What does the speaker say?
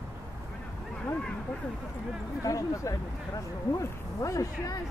Хорошо.